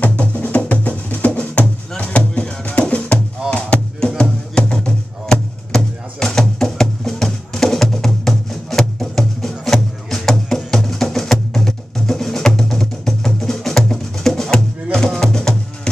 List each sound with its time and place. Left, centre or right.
0.0 s music: left